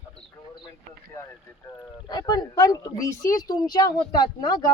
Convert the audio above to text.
गव्हर्नमेंटच हे आहे ते. नाही, पण VCs तुमच्या होतात ना.